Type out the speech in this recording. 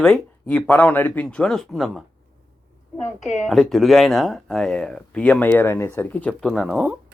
ఈ పడవ నడిపించు అని వస్తుందమ్మా. ఓకే. అంటే తెలుగు ఆయన పిఎం అయ్యారు అనేసరికి చెప్తున్నాను.